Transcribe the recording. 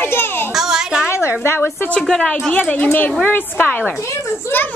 Skylar, that was such a good idea that you made. Where is Skylar?